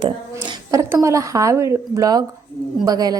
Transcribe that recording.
परत तुम्हाला हा व्हिडिओ ब्लॉग बघायला.